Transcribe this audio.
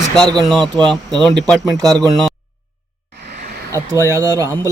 ಕಾರ್ಗಳನ್ನೋ ಅಥವಾ ಯಾವುದೋ ಒಂದು ಡಿಪಾರ್ಟ್ಮೆಂಟ್ ಕಾರ್ಗಳನ್ನೋ ಅಥವಾ ಯಾವ್ದಾದ್ರು.